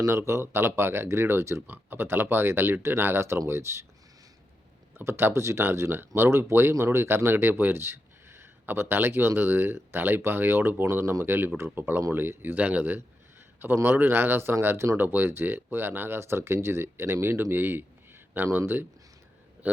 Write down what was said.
என்ன இருக்கும்? தலைப்பாகை, கிரீடம் வச்சுருப்பான். அப்போ தலைப்பாகையை தள்ளிவிட்டு நாகாஸ்திரம் போயிடுச்சு. அப்போ தப்பிச்சிட்டான் அர்ஜுனன். மறுபடியும் போய் மறுபடியும் கர்ணங்கிட்டே போயிடுச்சு. அப்போ தலைக்கு வந்தது தலைப்பாகையோடு போனதுன்னு நம்ம கேள்விப்பட்டிருப்போம் பழமொழி, இதுதாங்க அது. அப்புறம் மறுபடியும் நாகாஸ்திரம் அங்கே அர்ஜுனோட்ட போயிடுச்சு. போய் நாகாஸ்திரம் கெஞ்சுது, என்னை மீண்டும் எய், நான் வந்து.